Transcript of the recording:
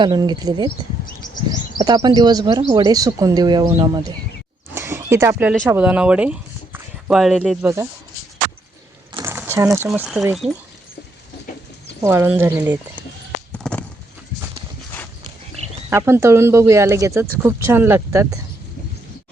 घालून घेतलेले आहेत. आता आपण दिवसभर वडे सुकून देऊया उन्हामध्ये. इथं आपल्याला साबुदाणा वडे वाळलेले आहेत बघा, छान असे मस्तपैकी वाळून झालेले आहेत. आपण तळून बघूया लगेचच, खूप छान लागतात.